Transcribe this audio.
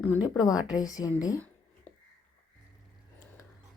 ఇప్పుడు వాటర్ వేసేయండి.